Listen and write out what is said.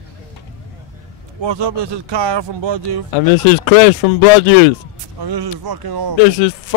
What's up? This is Kyle from Blood Youth. And this is Chris from Blood Youth. And this is fucking awesome. This is